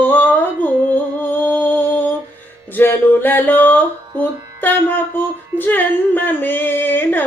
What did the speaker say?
జనులలో ఉత్తమపు జన్మమే.